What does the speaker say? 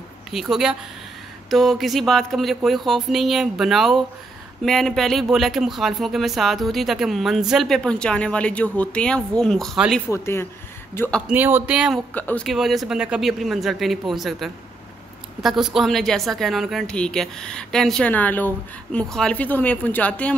ठीक हो गया। तो किसी बात का मुझे कोई खौफ नहीं है, बनाओ। मैंने पहले ही बोला कि मुखालफों के मैं साथ होती, ताकि मंजिल पे पहुंचाने वाले जो होते हैं वो मुखालिफ होते हैं, जो अपने होते हैं वो उसकी वजह से बंदा कभी अपनी मंजिल पे नहीं पहुंच सकता। ताकि उसको हमने जैसा कहना उन्होंने कहना ठीक है, टेंशन ना लो। मुखालिफी तो हमें पहुंचाते हैं।